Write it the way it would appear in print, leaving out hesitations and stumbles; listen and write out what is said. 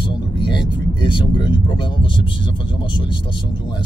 Do reentry, esse é um grande problema, você precisa fazer uma solicitação de um